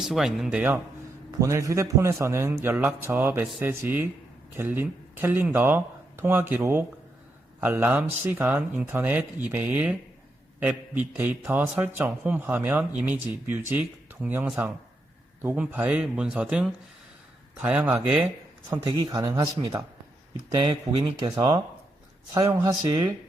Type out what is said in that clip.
수가 있는데요. 보넬 휴대폰에서는 연락처, 메시지, 캘린더, 통화기록, 알람, 시간, 인터넷, 이메일, 앱 및 데이터 설정, 홈 화면, 이미지, 뮤직, 동영상, 녹음 파일, 문서 등 다양하게 선택이 가능하십니다. 이때 고객님께서 사용하실